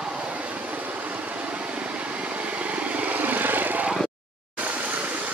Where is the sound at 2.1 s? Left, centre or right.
Right.